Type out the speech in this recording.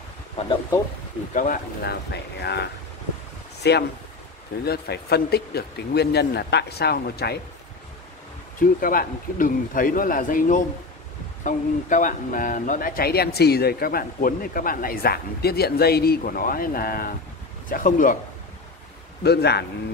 Hoạt động tốt thì các bạn là phải xem, thứ nhất phải phân tích được cái nguyên nhân là tại sao nó cháy. Chứ các bạn cứ đừng thấy nó là dây nhôm, xong các bạn mà nó đã cháy đen xì rồi các bạn cuốn thì các bạn lại giảm tiết diện dây đi của nó ấy là sẽ không được. Đơn giản.